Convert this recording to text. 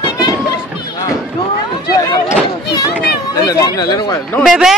In a little while. No. Bebé.